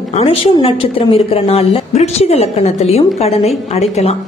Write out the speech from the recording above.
அனுஷம் நட்சத்திரம் இருக்கிற நாள்ல விருட்சிக லக்கணத்திலையும் கடனை அடைக்கலாம்.